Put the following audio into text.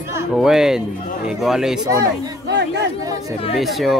Owen, Iguales 1. Servisyo.